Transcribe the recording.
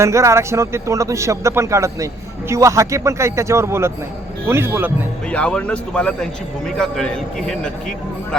धनगर आरक्षणावर ते तोंडातून शब्द पण काढत नाही किंवा हाके पण काही त्याच्यावर बोलत नाही, कोणीच बोलत नाही. यावरूनच तुम्हाला त्यांची भूमिका कळेल की हे नक्की.